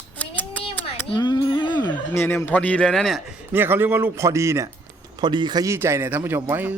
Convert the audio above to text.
วินิ่มๆอ่ะนี่ เนี่ยมันพอดีเลยนะเนี่ยเขาเรียกว่าลูกพอดีเนี่ย พอดีขยี้ใจเนี่ยท่านผู้ชมไว้